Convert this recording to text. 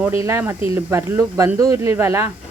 ನೋಡಿಲ್ಲ ಮತ್ತು ಇಲ್ಲಿ ಬಂದೂ ಇರಲಿಲ್ವಲ್ಲ.